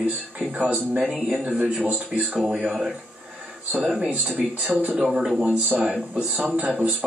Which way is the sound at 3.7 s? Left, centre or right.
Centre.